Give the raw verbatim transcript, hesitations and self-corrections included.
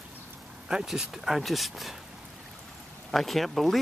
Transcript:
I just, I just, I can't believe.